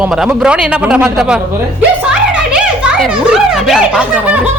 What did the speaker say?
நம்ம ப்ரௌனி என்ன பண்ற பாத்துட்டப்பா. டேய் சாரிடா, டேய் சாரிடா. நான் போய் அதை பாத்துட்டு வரேன்.